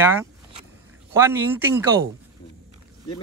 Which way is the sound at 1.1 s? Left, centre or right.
Centre.